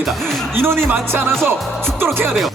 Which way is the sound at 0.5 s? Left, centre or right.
Right.